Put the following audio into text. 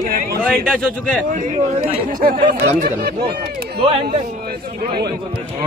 दो hand touch हो चुके हैं। आराम से करना। दो हैंड।